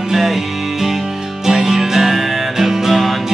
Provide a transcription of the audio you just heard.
May when you land upon.